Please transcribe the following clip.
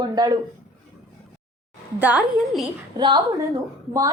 ಕೊಂಡಳು. ದಾರಿಯಲ್ಲಿ ರಾವಣನು.